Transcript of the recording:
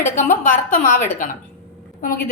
എടുക്കുമ്പം വറുത്ത മാവ് എടുക്കണം. നമുക്കിത്.